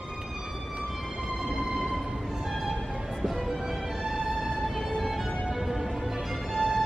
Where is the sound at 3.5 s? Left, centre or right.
Centre.